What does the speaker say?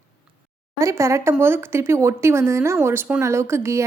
இந்த மாதிரி பெரட்டும் போது திருப்பி ஒட்டி வந்ததுன்னா ஒரு ஸ்பூன் அளவுக்கு கீ.